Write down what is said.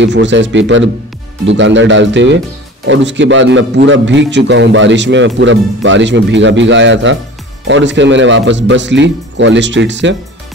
A4 size paper दुकानदार डालते हुए। और उसके बाद मैं पूरा भीग चुका हूँ बारिश में, मैं पूरा बारिश में भीगा भीगा आया था। और उसके बाद मैंने वापस बस ली कॉलेज स्ट्रीट से।